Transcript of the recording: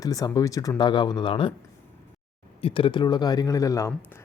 സംഭവിച്ചിട്ടുണ്ടാകാവുന്നതാണ്. ഇത്തരത്തിലുള്ള കാര്യങ്ങളിലെല്ലാം.